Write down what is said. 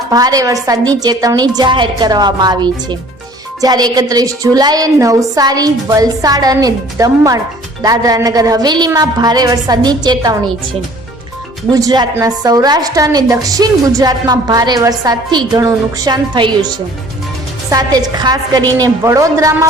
ભારે વરસાદની ચેતવણી જાહેર કરવામાં આવી છે. જ્યારે 31 જુલાઈએ નવસારી, વલસાડ અને દમણ, દાદરાનગર હવેલીમાં ભારે વરસાદની ચેતવણી છે. ગુજરાતના સૌરાષ્ટ્ર અને દક્ષિણ ગુજરાતમાં ભારે વરસાદથી ઘણું નુકસાન થયું છે. સાથે જ ખાસ કરીને વડોદરામાં.